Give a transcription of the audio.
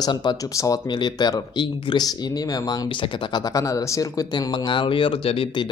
Pacu pesawat militer Inggris ini memang bisa kita katakan adalah sirkuit yang mengalir, jadi tidak